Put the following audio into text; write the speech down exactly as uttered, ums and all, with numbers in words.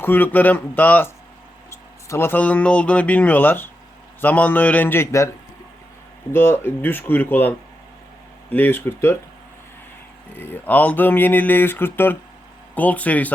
Kuyruklarım daha salatalığın ne olduğunu bilmiyorlar. Zamanla öğrenecekler. Bu da düz kuyruk olan L yüz kırk dört. Aldığım yeni L yüz kırk dört Gold serisi.